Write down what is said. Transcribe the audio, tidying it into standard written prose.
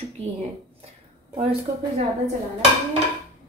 चुकी हैं और इसको फिर ज़्यादा चलाना नहीं है।